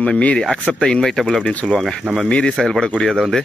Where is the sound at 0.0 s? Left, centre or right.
Left.